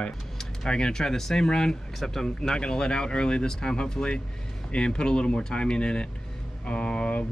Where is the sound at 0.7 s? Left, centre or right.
Centre.